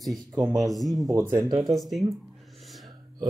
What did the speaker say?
50,7% hat das Ding.